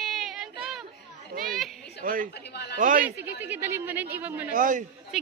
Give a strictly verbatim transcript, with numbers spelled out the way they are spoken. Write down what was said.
Anto! Ne! Oy! Oy! Sige, sige, sige, dali mo na yun, iwan mo na. Oy! Sige.